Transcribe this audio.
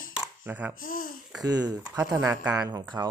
นะครับ คือพัฒนาการของเขา